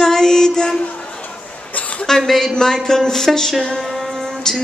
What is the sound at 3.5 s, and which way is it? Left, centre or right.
Music, centre.